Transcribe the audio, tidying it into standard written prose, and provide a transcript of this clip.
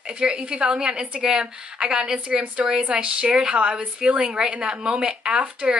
If you follow me on Instagram, I got on Instagram stories and I shared how I was feeling right in that moment after.